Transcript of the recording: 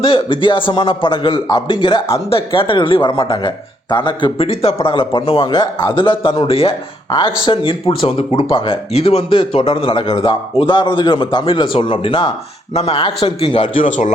வித்தியாசமான படங்கள் அப்படிங்கிற அந்த கேட்டகரியிலையும் வரமாட்டாங்க. தனக்கு பிடித்த படங்களை பண்ணுவாங்க, அதில் தன்னுடைய ஆக்ஷன் இன்புட்ஸை வந்து கொடுப்பாங்க. இது வந்து தொடர்ந்து நடக்கிறது தான். உதாரணத்துக்கு நம்ம தமிழில் சொல்லணும் அப்படின்னா நம்ம ஆக்ஷன் கிங் அர்ஜுனை சொல்லலாம்.